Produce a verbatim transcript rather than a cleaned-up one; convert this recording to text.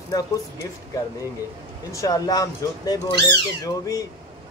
ना कुछ गिफ्ट कर देंगे इंशाअल्लाह। हम झूठ नहीं बोल रहे हैं कि जो भी।